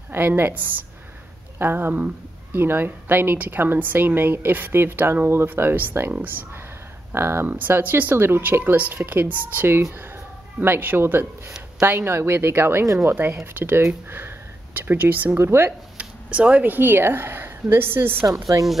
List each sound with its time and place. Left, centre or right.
0.1 s a woman's voice: right
7.2 s speech: right
7.4 s a woman's voice: right
12.8 s speech: right
13.1 s speech: right
15.3 s speech: right
16.0 s a sound: right
16.7 s a woman's voice: right